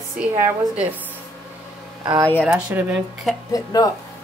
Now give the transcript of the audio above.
See here, what's this? Yeah, that should have been picked up.